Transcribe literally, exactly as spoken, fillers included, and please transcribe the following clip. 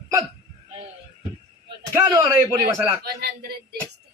Mag! Gano ang naipon ni Wasalak? one hundred days.